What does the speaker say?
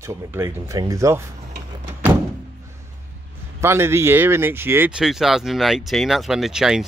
Took my bleeding fingers off. Van of the year in its year, 2018. That's when they changed.